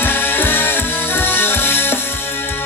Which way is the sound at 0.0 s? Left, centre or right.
Left.